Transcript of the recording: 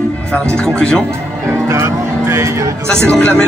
On va faire la petite conclusion. Ça, c'est donc la